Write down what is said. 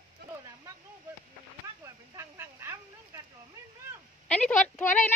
โดนอะมักลูกมักไว้เป็นทางทางน้ำนึ่งกระโดดไม่เรื่อง อันนี้ถั่วอะไรนะ